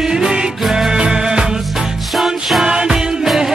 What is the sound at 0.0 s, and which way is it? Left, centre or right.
Music, centre.